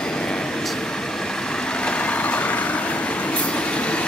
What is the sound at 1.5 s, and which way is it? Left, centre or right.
Vehicle, left.